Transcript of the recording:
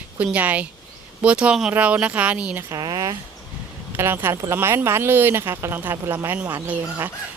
คุณยาย บัวทองของเรานะคะนี่นะคะ กำลังทานผลไม้หวานๆเลยนะคะกำลังทานผลไม้หวานๆเลยนะคะ